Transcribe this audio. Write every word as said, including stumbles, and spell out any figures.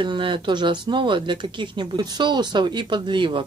Тоже основа для каких-нибудь соусов и подливок.